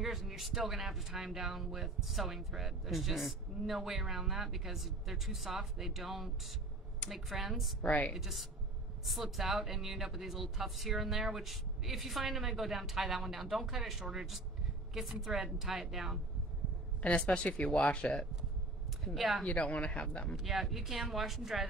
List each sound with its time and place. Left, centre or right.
0.0 s speech: centre
7.8 s a woman's voice: left
8.1 s speech: centre
17.0 s speech: left
19.1 s speech: centre
19.4 s a woman's voice: left
20.4 s speech: centre